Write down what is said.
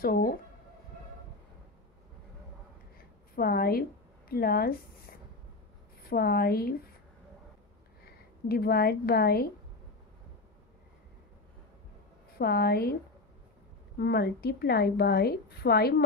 So 5 plus 5 divide by 5 multiply by 5.